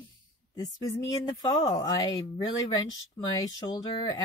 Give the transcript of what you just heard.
This was me in the fall. I really wrenched my shoulder.